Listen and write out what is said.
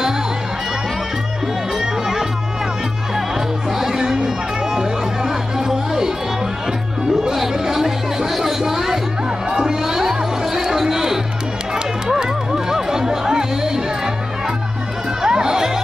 ซ้ายหนึ่งเจอหน้ากันไว้ ลูกแรกเป็นการเตะซ้ายต่อยซ้ายสุริยาเตะซ้ายตอนนี้ ต้นบทนี่เอง